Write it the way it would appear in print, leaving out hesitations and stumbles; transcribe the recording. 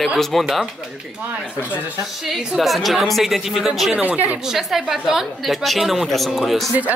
Gust bun, da? Da, e ok. Da, să încercăm să identificăm ce e înăuntru. Și ăsta e baton? Deci Dar ce e înăuntru, sunt curios. Deci.